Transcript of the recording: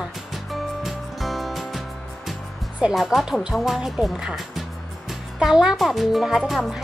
เสร็จแล้วก็ถมช่องว่างให้เต็มค่ะ การลากแบบนี้นะคะจะทำให้